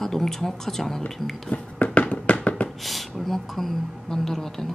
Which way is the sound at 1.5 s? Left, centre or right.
Left.